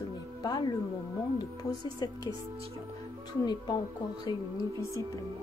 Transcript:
Ce n'est pas le moment de poser cette question. Tout n'est pas encore réuni visiblement.